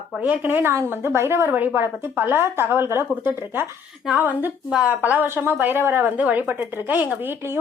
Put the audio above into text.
போகிறோம். ஏற்கனவே நான் வந்து பைரவர் வழிபாடை பற்றி பல தகவல்களை கொடுத்துட்ருக்கேன். நான் வந்து பல வருஷமாக பைரவரை வந்து வழிபட்டுட்டு இருக்கேன். எங்கள் வீட்லேயும்.